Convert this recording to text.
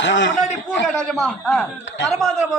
முன்னாடி பூ கேட்டாஜம்மா. கரமாந்திரம்.